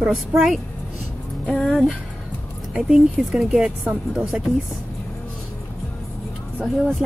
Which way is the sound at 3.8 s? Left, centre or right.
Right.